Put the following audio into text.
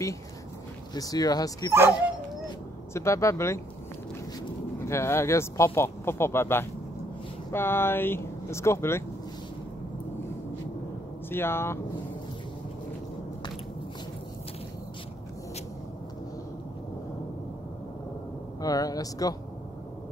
You see your husky friend? Say bye bye, Billy. Okay, I guess Pawpaw, Pawpaw, bye bye. Bye. Let's go, Billy. See ya. Alright, let's go.